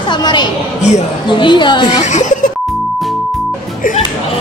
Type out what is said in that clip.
Sama Ray. Iya. Iya.